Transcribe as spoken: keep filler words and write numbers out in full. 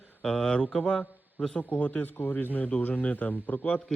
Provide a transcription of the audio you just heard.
Е, Рукава високого тиску різної довжини, там прокладки.